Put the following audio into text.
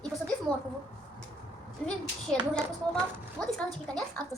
І посадив моркву. Він ще одну грядку скопав. Вот и сказочки конец, а хто.